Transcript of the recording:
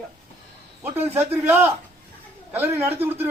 கூட்டு வந்து சேர்த்துருவியா? கல்லறை நடத்தி கொடுத்துருவியா?